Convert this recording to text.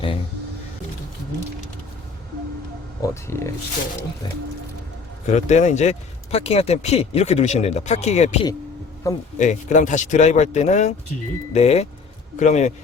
네. 어디에? 네. 그럴 때는 이제 parking할 때는 P 이렇게 누르시면 됩니다. parking에 P. 예. 그다음 다시 드라이브 할 때는 D. 네. 그러면.